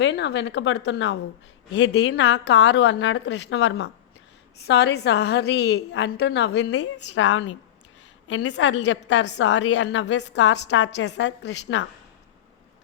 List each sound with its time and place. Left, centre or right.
0.0 s a woman's voice: left